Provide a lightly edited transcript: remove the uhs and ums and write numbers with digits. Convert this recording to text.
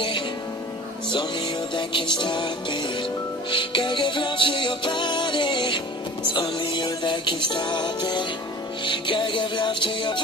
It's only you that can stop it. Girl, give love to your body. It's only you that can stop it. Girl, give love to your